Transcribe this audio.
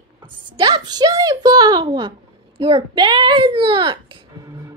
Stop shooting ball! You're bad luck!